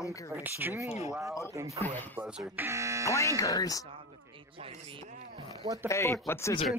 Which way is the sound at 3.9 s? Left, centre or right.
Right.